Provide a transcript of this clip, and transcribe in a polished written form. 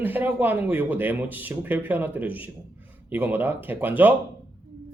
해라고 하는 거 요거 네모 치시고 별표 하나 때려주시고 이거 뭐다? 객관적.